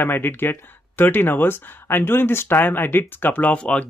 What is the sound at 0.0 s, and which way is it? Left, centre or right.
Speech, left.